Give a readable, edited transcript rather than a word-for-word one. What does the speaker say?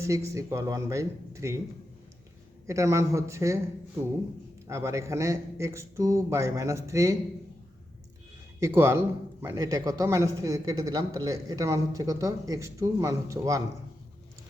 6 equal 1/3, এটার মান হচ্ছে টু। আবার এখানে x two by -3 equal, মানে এটা কত? -3 কেটে দিলাম, তাহলে এটার মান হচ্ছে কত? এক্স টু মান হচ্ছে ওয়ান।